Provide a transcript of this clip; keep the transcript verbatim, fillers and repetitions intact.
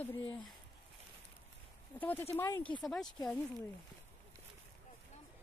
Добрее. Это вот эти маленькие собачки, они злые.